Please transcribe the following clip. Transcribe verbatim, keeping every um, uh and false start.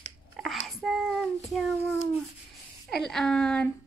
أحسنت يا ماما. الآن.